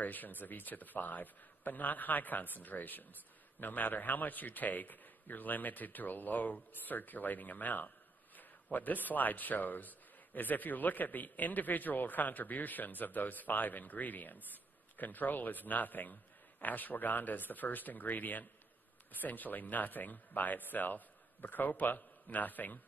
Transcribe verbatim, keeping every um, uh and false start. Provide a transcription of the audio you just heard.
Of each of the five, but not high concentrations. No matter how much you take, you're limited to a low circulating amount. What this slide shows is if you look at the individual contributions of those five ingredients, control is nothing. Ashwagandha is the first ingredient, essentially nothing by itself. Bacopa, nothing.